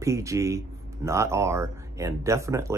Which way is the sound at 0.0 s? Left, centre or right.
Centre.